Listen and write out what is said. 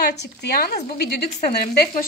Çıktı. Yalnız bu bir düdük sanırım. Defne.